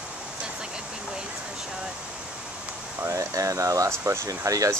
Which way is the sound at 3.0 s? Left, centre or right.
Right.